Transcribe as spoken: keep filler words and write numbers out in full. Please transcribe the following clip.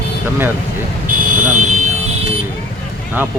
செம்மையாக இருந்துச்சு. அதுதான் நான் வந்து நான்.